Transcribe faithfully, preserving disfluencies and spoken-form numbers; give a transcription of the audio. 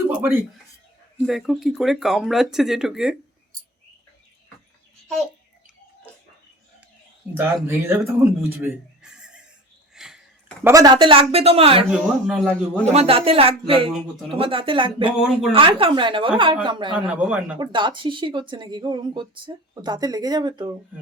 বাবারে। দেখো কি করে কামড়াচ্ছে জেঠুকে। দাঁত ভেঙে যাবে তখন বুঝবে। বাবা দাঁতে লাগবে তোমার। লাগবে বাবা, না লাগবে বাবা, তোমার দাঁতে লাগবে। লাগবে, ওরম করতে না। তোমার দাঁতে লাগবে। বাবা, ওরম করে না। আর কামড়ায় না বাবা, আর কামড়ায় না। আর না বাবা, আর না। ওর দাঁত শিরশির করছে নাকি গো, ওরম করছে, ও দাঁতে লেগে যাবে তো।